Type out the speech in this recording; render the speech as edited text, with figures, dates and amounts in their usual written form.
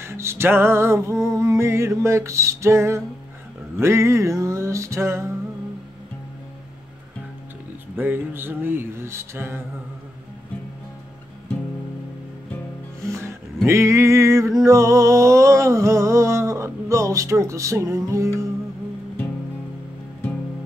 It's time for me to make a stand and leave this town. Take these babes and leave this town. And even all the strength I've seen in you.